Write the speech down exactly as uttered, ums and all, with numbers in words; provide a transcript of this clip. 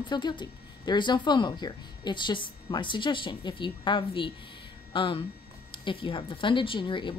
Feel guilty. There is no FOMO here. It's just my suggestion. If you have the, um, if you have the fundage and you're able